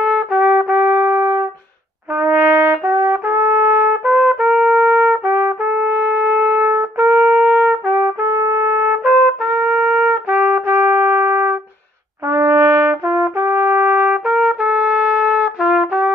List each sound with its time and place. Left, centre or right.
0.0 s trumpet: centre
7.0 s music: right
7.9 s trumpet: right
12.3 s trumpet: right
14.2 s trumpet: right